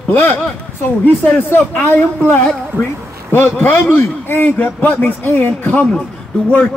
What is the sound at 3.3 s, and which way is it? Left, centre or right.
A man's voice, left.